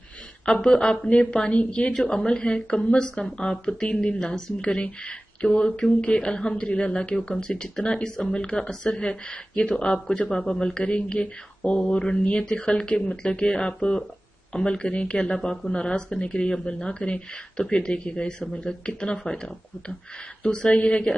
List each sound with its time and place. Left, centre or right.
0.5 s speech: left
2.0 s speech: centre
10.2 s speech: centre
10.8 s speech: left
15.2 s speech: centre
20.4 s speech: left